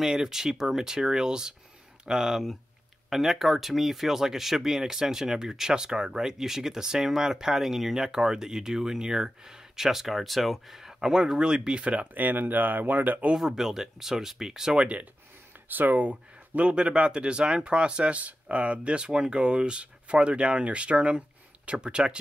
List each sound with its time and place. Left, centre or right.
0.0 s speech: centre; by 12.1 s right
12.1 s speech: right
13.6 s speech: centre
14.7 s speech: right
15.7 s speech: right
16.7 s speech: right